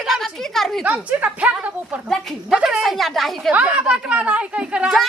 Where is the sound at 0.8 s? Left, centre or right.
Centre.